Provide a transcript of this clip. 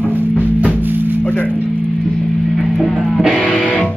Okay.